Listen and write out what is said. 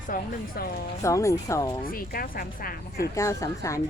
212 212 4933 4933.